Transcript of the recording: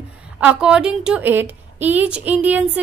According to it, each Indian